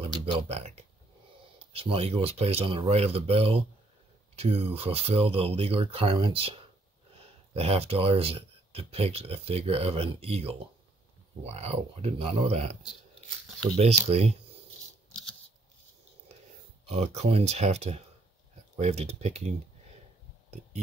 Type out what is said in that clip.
Liberty Bell back. A small eagle was placed on the right of the bell to fulfill the legal requirements. The half dollars depict a figure of an eagle. Wow, I did not know that. So basically, coins have to have a way of depicting the